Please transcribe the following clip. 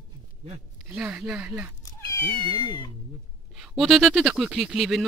Ля, ля, ля. Вот это ты такой крикливый.